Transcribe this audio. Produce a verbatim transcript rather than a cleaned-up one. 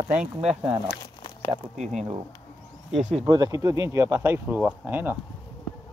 Tem começando, ó. Esse aputizinho novo. E esses brotos aqui tudinho, vai passar em flor, ó. Tá vendo, ó?